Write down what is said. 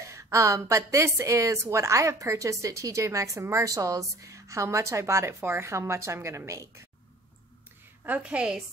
But this is what I have purchased at TJ Maxx and Marshalls, how much I bought it for, how much I'm gonna make. Okay,